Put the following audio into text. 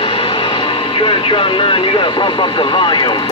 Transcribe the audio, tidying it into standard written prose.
Trinitron 9, you gotta pump up the volume.